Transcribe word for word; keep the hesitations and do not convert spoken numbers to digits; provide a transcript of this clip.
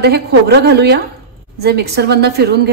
हे खोबरं घालूया, जे मिक्सरमधनं फिरून.